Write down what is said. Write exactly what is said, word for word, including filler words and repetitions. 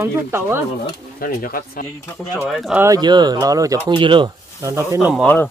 À giờ lo luôn cho phong gì luôn, nó nó cái nó mỏ luôn.